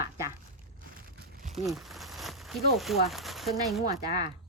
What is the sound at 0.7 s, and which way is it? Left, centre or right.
Crumpling, right.